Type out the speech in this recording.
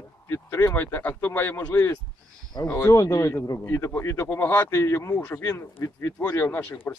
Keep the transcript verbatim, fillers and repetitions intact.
Підтримайте, а хто має можливість і- Аукціон давайте зробимо. і, допо- і допомагати йому, щоб він від- відтворював наших.